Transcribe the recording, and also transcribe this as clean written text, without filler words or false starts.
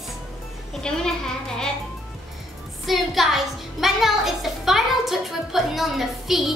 I don't want to have it. So guys, right now it's the final touch we're putting on the feet.